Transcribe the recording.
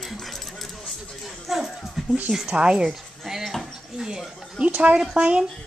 I think she's tired. I know. Yeah. You tired of playing?